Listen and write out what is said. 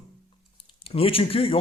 Niye? Çünkü yok.